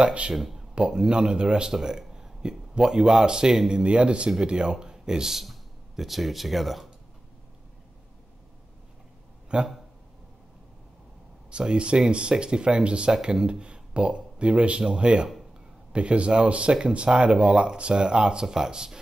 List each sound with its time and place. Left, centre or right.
0.0 s speech: right
0.3 s speech: centre
0.7 s speech: right
3.8 s speech: right; by 6.9 s centre
9.5 s speech: right
11.5 s speech: right
13.1 s speech: centre